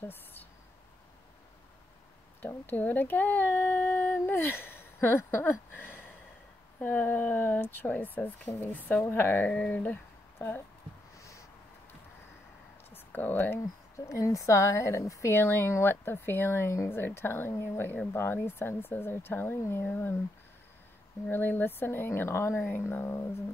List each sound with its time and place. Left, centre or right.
0.1 s a sound: left
2.4 s speech: left
9.5 s speech: centre
12.9 s speech: left
13.9 s a woman's voice: left
15.3 s speech: left
21.3 s speech: left